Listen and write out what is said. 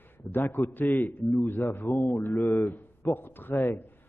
D'un côté, nous avons le portrait